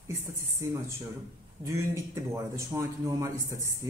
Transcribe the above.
İstatistiğimi açıyorum. Düğün bitti bu arada. Şu anki normal istatistiğim.